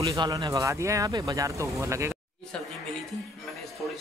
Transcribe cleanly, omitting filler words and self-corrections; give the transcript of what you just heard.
Police वालों ने भगा दिया यहाँ पे, बाजार तो लगेगा। सब्जी मिली थी, मैंने थोड़ी।